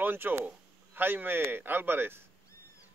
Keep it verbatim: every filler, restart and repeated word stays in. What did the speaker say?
Loncho Jaime Álvarez.